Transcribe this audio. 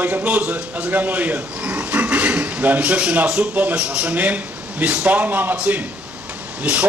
יקבלו את זה, אז זה גם לא יהיה. ואני חושב שנעשו פה במשך השנים מספר מאמצים. לשחוק.